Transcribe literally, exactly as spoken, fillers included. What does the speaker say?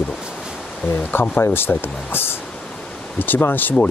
けど、えー、乾杯をしたいと思います。一番搾り。